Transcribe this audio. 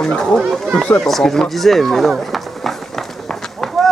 Micro. Comme ça, C'est ce que je me disais, mais non.